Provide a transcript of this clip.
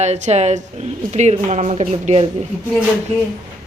இப்படி இருக்குமா? நம்ம கட்டில் இப்படியா இருக்கு? இப்படி எங்க இருக்கு?